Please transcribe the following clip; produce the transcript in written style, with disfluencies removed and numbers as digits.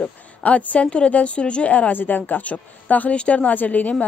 Hadisəni törədən sürücü ərazidən qaçıb. Daxili İşlər Nazirliyinin